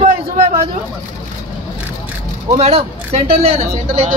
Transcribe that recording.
भाई बाजू. ओ मॅडम, सेंटरला या ना, सेंटरला.